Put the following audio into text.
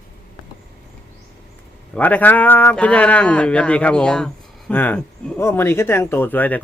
สวัสดีครับ คุณยายนาง สวัสดีครับผม โอ้ มื้อนี้คือแต่งตัวสวยแต่